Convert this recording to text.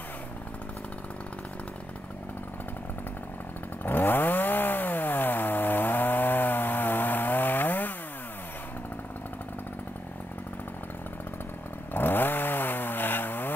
(no speech)